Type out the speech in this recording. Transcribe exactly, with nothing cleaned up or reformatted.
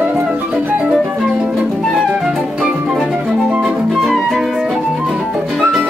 (no speech)